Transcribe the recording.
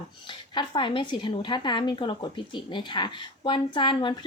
ธาตุไฟเมษสิงห์ธนูธาตุน้ำมีนกรกฎพิจิกนะคะ วันจันทร์วันพ